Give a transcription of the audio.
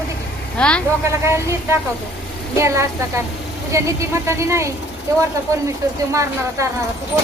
हा. लोकांना काय नीट दाखवतो, मेला असता काय तुझ्या नीतिमत्ताने नाही ते वरचा परमेश्वर ते मारणारा तारणारा तू कोण?